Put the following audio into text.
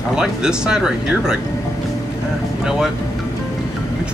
I like this side right here, but you know what? Let me